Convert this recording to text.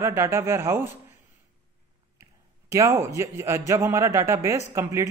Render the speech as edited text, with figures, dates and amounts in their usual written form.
data ware house क्या हो, जब हमारा डाटाबेस कंप्लीटली।